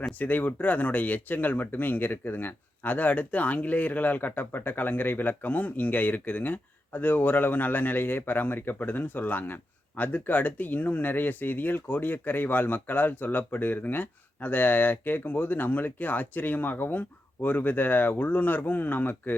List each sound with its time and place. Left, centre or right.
0.2 s speech: left